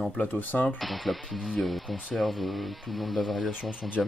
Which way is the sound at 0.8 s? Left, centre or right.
Centre.